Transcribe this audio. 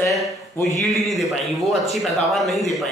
है वो यील्ड ही नहीं दे पाएंगी, वो अच्छी पैदावार नहीं दे पाएंगी।